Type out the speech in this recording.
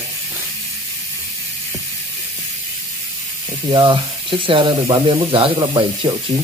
Thế thì chiếc xe đang được bán với mức giá chỉ có là 7 triệu 9.